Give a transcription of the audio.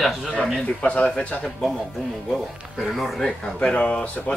Eso también. Estoy pasado de fecha hace, vamos, boom, un huevo. Pero no recaducado. Pero se puede.